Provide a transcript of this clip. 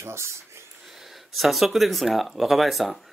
ます。早速ですが、若林さん。